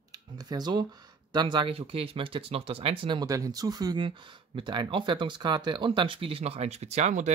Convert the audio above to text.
Ungefähr so. Dann sage ich, okay, ich möchte jetzt noch das einzelne Modell hinzufügen mit der einen Aufwertungskarte und dann spiele ich noch ein Spezialmodell.